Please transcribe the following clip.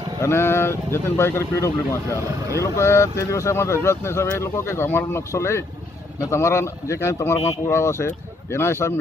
અને જતીનભાઈ કરી પીડબ્લ્યુમાં છે આ લોકો. એ લોકોએ તે દિવસે અમારી રજૂઆતની હિસાબે એ લોકો કે અમારો નકશો લઈ ને તમારા જે કાંઈ તમારામાં પુરાવા છે એના હિસાબે.